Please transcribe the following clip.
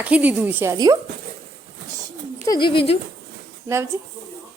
નાખી દીધું છે આર્યું. તો બીજું લાવજી.